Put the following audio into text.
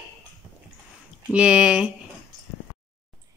Yeah.